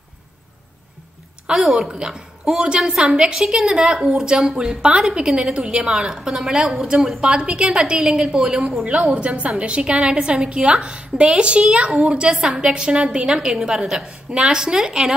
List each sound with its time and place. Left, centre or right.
1.5 s a woman's voice: centre
9.0 s a woman's voice: right